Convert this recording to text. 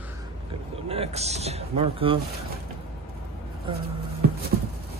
Gonna go next. Markov.